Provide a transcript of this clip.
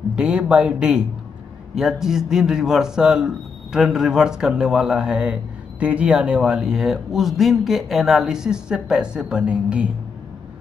Day by day या जिस दिन reversal trend reverse करने वाला है, तेजी आने वाली है, उस दिन के एनालिसिस से पैसे बनेंगे।